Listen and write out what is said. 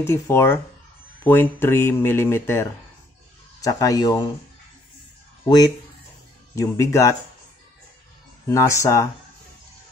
24.3 mm. Tsaka yung weight, yung bigat, nasa